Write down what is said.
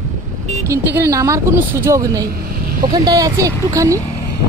কিন্তু এখানে নামার কোনো সুযোগ নেই। ওখানটায় আছে একটুখানি।